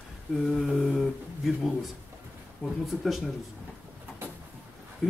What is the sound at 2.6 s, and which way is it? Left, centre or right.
Speech, centre.